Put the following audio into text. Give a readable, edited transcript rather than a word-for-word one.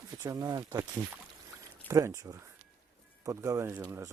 Wyciągnąłem taki pręcior. Pod gałęzią leżał.